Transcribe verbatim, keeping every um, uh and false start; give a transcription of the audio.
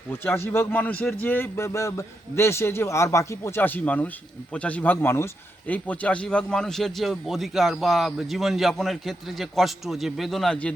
পঁচাশি ভাগ মানুষের যে ব- ব- ব- দেশে যে আর বাকি পঁচাশি মানুষ, পঁচাশি ভাগ মানুষ, এই পঁচাশি ভাগ মানুষের যে অধিকার বা জীবনযাপনের ক্ষেত্রে যে কষ্ট, যে বেদনা, যে।